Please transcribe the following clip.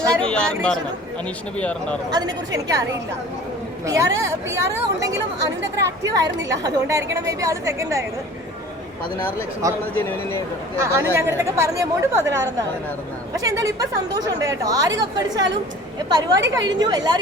PR ഉണ്ടായിരുന്നു. അനീഷിന് PR ഉണ്ടായിരുന്നു. അതിനെ കുറിച്ച് എനിക്ക് അറിയില്ല. PR ഉണ്ടെങ്കിലും അനുവിന്റെ അത്ര ആക്റ്റീവ് ആയിരുന്നില്ല. അതുകൊണ്ടായിരിക്കണം മേ ബി ആള് സെക്കൻഡ് ആയത്. 16 ലക്ഷം ജനുവിന്. അനു ഞങ്ങളുടെ പറഞ്ഞ എമൗണ്ട് 16-എന്നാണ്. പക്ഷെ എന്തായാലും ഇപ്പൊ സന്തോഷമുണ്ട് കേട്ടോ. ആര് കപ്പടിച്ചാലും പരിപാടി കഴിഞ്ഞു, എല്ലാവരും.